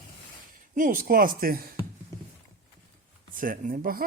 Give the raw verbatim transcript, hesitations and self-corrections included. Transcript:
Ну, скласти це небагато.